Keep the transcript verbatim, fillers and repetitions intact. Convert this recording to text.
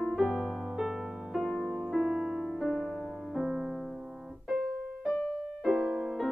(no speech)